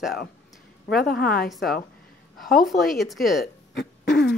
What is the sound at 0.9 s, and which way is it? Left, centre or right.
Speech, left.